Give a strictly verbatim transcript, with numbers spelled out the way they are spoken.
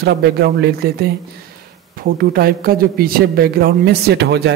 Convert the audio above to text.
दूसरा बैकग्राउंड ले लेते हैं फोटो टाइप का, जो पीछे बैकग्राउंड में सेट हो जाए।